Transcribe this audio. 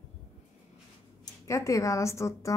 Ketté választottam.